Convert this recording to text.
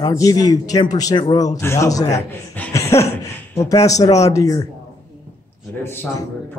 I'll give you 10% royalty. How's that? We'll pass it on to your. But it's something that